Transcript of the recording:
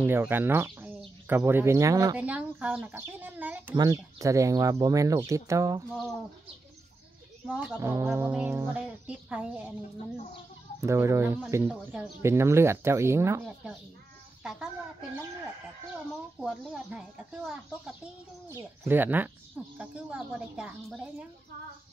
ດຽວກັນເນາະ. ກໍບໍ່ໄດ້ເປັນຫຍັງເນາະ. ບໍ່ໄດ້ເປັນຫຍັງ ເຂົານະກໍຄືນັ້ນແຫຼະ. ມັນສະແດງວ່າບໍ່ແມ່ນໂລກຕິດຕໍ່. ບໍ່ ໝໍກໍບອກວ່າບໍ່ແມ່ນ ບໍ່ໄດ້ຕິດໃຜ ອັນນີ້ມັນ ໂດຍ ໂດຍ ເປັນນ້ຳເລືອດເຈົ້າເອງເນາະ. ເປັນນ້ຳເລືອດເຈົ້າເອງ ແຕ່ຄຳວ່າເປັນນ້ຳເລືອດກໍຄືວ່າໝໍກວດເລືອດໃຫ້ ກໍຄືວ່າປົກກະຕິຢູ່ເລືອດ ເລືອດນະ ກໍຄືວ່າບໍ່ໄດ້ຈາງບໍ່ໄດ້ຫຍັງ.